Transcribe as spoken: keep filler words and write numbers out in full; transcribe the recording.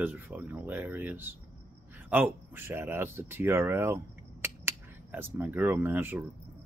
Guys are fucking hilarious. Oh, shout outs to T R L. That's my girl, man. She'll